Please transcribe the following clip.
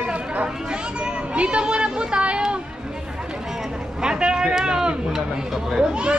Dito muna po tayo. Gather around! Muna lang sa press.